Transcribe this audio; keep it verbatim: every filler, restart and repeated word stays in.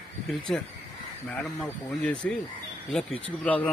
పిలిచారు. మేడం మాకు ఫోన్ చేసి ఇలా పిచ్చుకు ప్రోగ్రాం.